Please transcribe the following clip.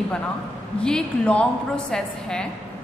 बना, ये एक लॉन्ग प्रोसेस है।